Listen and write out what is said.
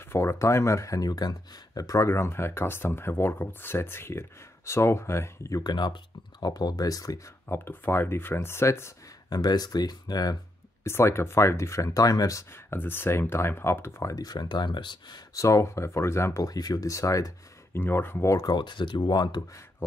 For a timer, and you can program custom workout sets here. So you can upload basically up to 5 different sets, and basically it's like a 5 different timers at the same time, up to 5 different timers. So for example, if you decide in your workout that you want to